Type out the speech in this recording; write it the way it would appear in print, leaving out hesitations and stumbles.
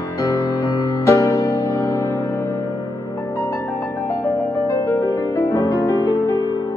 (no speech)